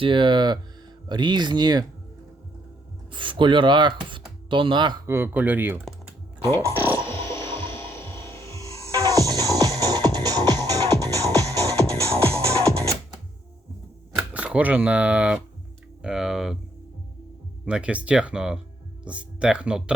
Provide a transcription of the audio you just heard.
Різні в кольорах, в тонах кольорів. То схоже на якесь техно з техно.